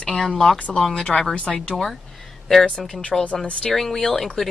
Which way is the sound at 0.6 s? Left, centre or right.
Left.